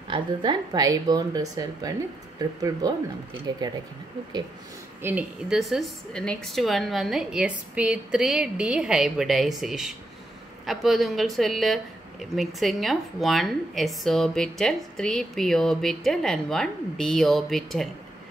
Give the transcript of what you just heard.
அதுதான் by bond result பண்ணி triple bond நமக்கு இங்கே கிடைக்கணும். ஓகே, இனி this is next one வந்து sp3d hybridization. அப்போது உங்கள் சொல்லு mixing of 1 s orbital, 3 p orbital and 1 d orbital.